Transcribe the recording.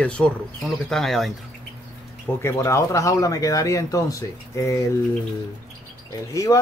El zorro son los que están allá adentro. Porque por la otra jaula me quedaría entonces el jíbaro.